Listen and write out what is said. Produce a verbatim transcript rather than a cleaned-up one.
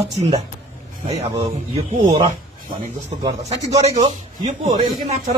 नचिन्दा है, अब यो को हो र भनेको जस्तो गर्दा साँच्ची गरेको हो, यो को हो र, यसले के नाप्छ र।